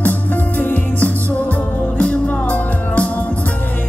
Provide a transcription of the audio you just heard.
The things you told him all along.